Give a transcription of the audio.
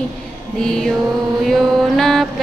धियो यो न।